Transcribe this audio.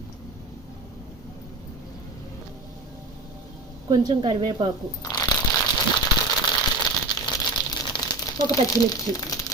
కొంచెం కరివేపాకు, ఒక పచ్చిమిర్చి.